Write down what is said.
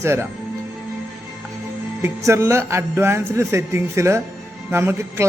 തരാം. പിക്ചറിൽ അഡ്വാൻസ്ഡ് സെറ്റിങ്സിൽ നമുക്ക്.